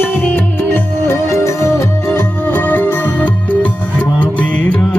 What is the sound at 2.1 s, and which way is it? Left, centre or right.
Music, left.